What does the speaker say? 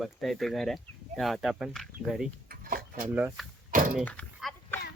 बघता ते घर आहे. तर आता आपण घरी चाललो आणि.